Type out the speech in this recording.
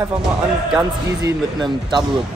Einfach mal an, ganz easy mit einem Double Whip.